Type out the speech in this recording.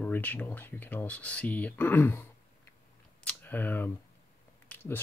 Original. You can also see the